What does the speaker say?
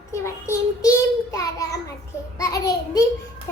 Team team তারা মাঠে পারে ডিম।